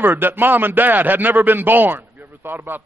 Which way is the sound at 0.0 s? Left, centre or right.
Right.